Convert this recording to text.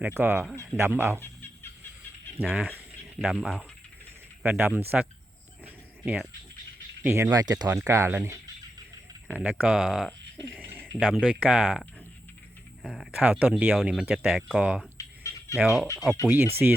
แล้วก็ดำเอา นะดำเอา ก็ดำสัก เนี่ย นี่เห็นว่าจะถอนกล้าแล้วนี่ แล้วก็ ดำด้วยกล้า ข้าวต้นเดียวนี่มันจะแตกกอ แล้วเอาปุ๋ยอินทรีย์